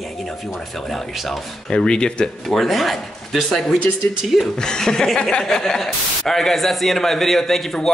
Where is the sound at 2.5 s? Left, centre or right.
Centre.